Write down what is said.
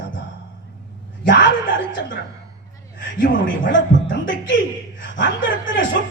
யார் இந்த ஹரிச்சந்திரன்? இவனுடைய வளர்ப்பு தந்தைக்கு அந்தரத்திலே.